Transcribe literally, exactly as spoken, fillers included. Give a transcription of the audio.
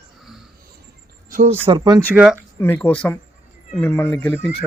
So సర్పంచ్గా మీకోసం మిమ్మల్ని గెలిపించిన.